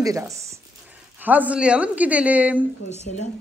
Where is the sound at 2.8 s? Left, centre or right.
Left.